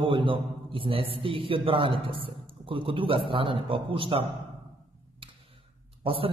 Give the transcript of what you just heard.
Dovoljno, iznesite ih i odbranite se. Ukoliko druga strana ne popušta, ostanite.